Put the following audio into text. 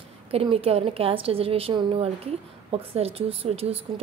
కానీ మీకు ఎవరైనా క్యాస్ట్ రిజర్వేషన్ ఉన్న వాళ్ళకి ఒకసారి చూసుకుంటూ.